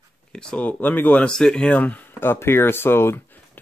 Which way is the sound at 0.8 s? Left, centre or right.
Left.